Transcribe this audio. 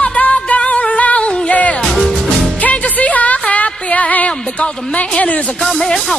Doggone long, yeah. Can't you see how happy I am? Because the man is a coming home.